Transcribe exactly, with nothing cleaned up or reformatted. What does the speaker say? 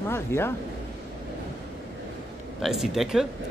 Mal hier. Da ist die Decke.